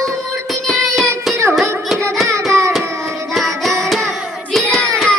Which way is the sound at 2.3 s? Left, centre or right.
Right.